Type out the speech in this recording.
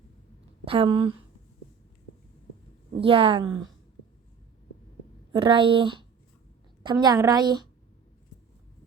ทำอย่างไร ทำอย่างไร